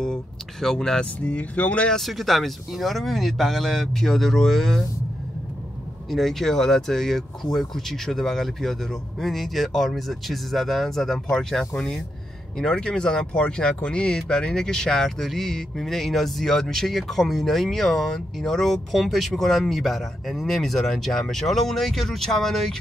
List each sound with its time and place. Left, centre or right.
0.0 s speech: centre
1.2 s speech: left
1.9 s speech: centre
6.0 s speech: centre